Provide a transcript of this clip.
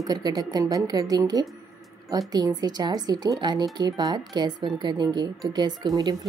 Cooker का ढक्कन बंद कर देंगे और 3 से 4 सीटी आने के बाद गैस बंद कर देंगे। तो गैस को मीडियम।